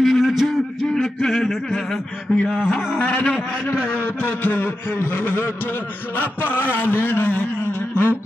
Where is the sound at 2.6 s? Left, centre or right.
Left.